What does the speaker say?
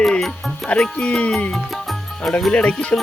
আরে কি আমরা বিলাটা কি সুন্দর।